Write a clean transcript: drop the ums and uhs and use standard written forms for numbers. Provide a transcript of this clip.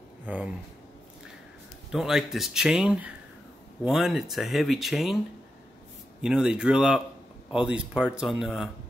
Don't like this chain. One, it's a heavy chain. You know, they drill out all these parts on the